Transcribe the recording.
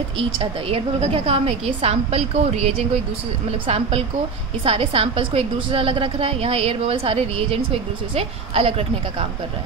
Each other. Air bubble का क्या काम है कि ये सैंपल को रिएजेंट को एक दूसरे, मतलब सैंपल को, ये सारे सैंपल्स को एक दूसरे से अलग रख रहा है। यहाँ एयर बबल सारे रिएजेंट्स को एक दूसरे से अलग रखने का काम कर रहा है।